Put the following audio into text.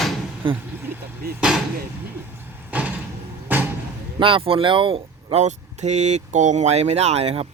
หน้าฝนแล้วเราเทกองไว้ไม่ได้ครับ